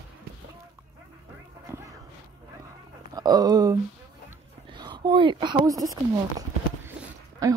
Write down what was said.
Alright, how is this gonna look? I